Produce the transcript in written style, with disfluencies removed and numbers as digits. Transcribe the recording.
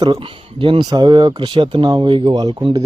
ಏನು ಸಾವಯವ ಕೃಷಿ ಅಂತ ನಾವು ಈಗ ವಾಲ್ಕೊಂಡಿದ್ದೀವಿ.